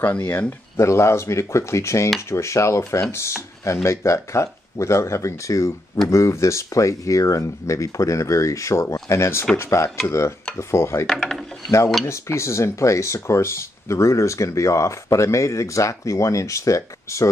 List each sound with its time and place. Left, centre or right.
0.0 s speech: left
0.3 s speech: left
11.1 s speech: centre
12.1 s speech: left